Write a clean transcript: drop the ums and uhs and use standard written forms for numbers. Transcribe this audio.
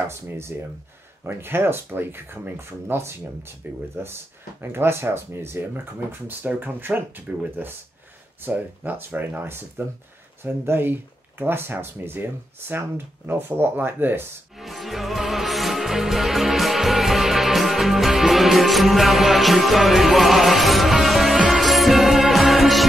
Museum. When Chaos Bleak are coming from Nottingham to be with us, and Glasshouse Museum are coming from Stoke-on-Trent to be with us. So that's very nice of them. So they, Glasshouse Museum, sound an awful lot like this. But it's not what you thought it was.